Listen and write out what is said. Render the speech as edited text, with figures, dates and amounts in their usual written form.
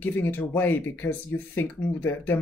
Giving it away because you think, there